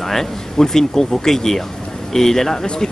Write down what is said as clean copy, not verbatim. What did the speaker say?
Hein, ou'nn finn konvoke yer. E lerla, explik